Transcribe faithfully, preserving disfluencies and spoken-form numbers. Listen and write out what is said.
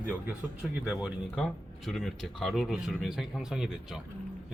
근데 여기가 수축이 돼 버리니까 주름이 이렇게 가로로 주름이 생- 형성이 됐죠.